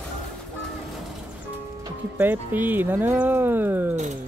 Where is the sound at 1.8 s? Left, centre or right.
Centre.